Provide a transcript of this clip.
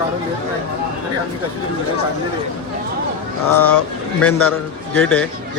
काढून देत नाही, तरी आम्ही कशी तरी व्हिडिओ काढलेले आहे. मेनदार गेट आहे.